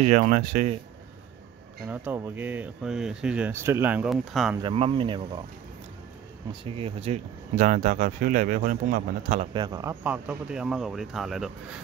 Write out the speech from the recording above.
ꯌꯦꯡꯉꯨꯅꯦ, ꯁꯤ ꯀꯩꯅꯣ ꯇꯧꯕꯒꯤ ꯑꯩꯈꯣꯏ ꯁꯤꯁꯦ ꯁ꯭ꯇ꯭ꯔꯤꯠ ꯂꯥꯏꯟꯒ ꯑꯃꯨꯛ ꯊꯥꯟꯗ꯭ꯔꯦ, ꯃꯝꯃꯤꯅꯦꯕꯀꯣ꯫ ꯉꯁꯤꯒꯤ ꯍꯧꯖꯤꯛ ꯖꯅꯇꯥ ꯀꯔꯐ꯭ꯌꯨ ꯂꯩꯕꯩ ꯍꯣꯔꯦꯟ ꯄꯨꯡ 9ꯗ ꯊꯥꯜꯂꯛꯄ ꯌꯥꯏꯀꯣ꯫ ꯄꯥꯔꯛꯇꯕꯨꯗꯤ ꯑꯃꯒꯕꯨꯗꯤ ꯊꯥꯜꯂꯦ, ꯑꯗꯣ꯫